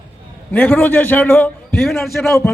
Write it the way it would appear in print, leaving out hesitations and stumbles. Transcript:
నెహ్రూ చేశాడు, పివి నరసింహరావు.